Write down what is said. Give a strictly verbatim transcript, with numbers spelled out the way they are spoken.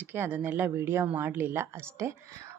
ಅದನ್ನೆಲ್ಲ ವಿಡಿಯೋ ಮಾಡಲಿಲ್ಲ ಅಷ್ಟೇ.